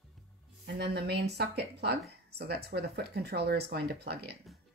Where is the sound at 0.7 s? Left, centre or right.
Right.